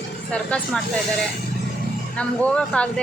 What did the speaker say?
Circus ಮಾಡ್ತಾ ಇದ್ದಾರೆ. ನಮ್ಗೆ ಹೋಗೋಕ್ಕಾಗದೆ.